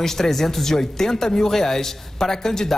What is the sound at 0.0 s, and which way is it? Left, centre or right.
Speech, centre.